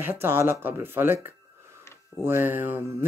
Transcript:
حتى علاقة بالفلك.